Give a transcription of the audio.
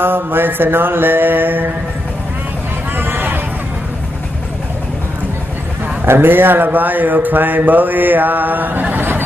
မွဲဆၧနီၪလဲၪ။ အမ့ၬယၫလဘၪယိၩ ချဲၩ့ဘိၩအ့ၬယၫ။